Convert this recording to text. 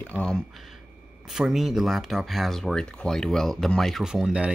For me, the laptop has worked quite well. The microphone that